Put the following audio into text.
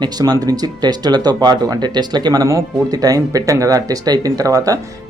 Next month నుంచి టెస్టులతో పాటు, అంటే టెస్ట్లకి మనము పూర్తి టైం పెట్టాం కదా, టెస్ట్ అయిపోయిన తర్వాత.